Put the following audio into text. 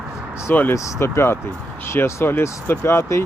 Соліс 105, ще Соліс 105.